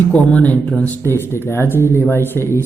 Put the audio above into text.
Common entrance test, એટલે આ જે લેવાય છે એ.